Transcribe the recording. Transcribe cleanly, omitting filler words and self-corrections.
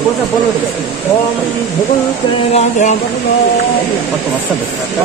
ఓం భగవంతే రాజా.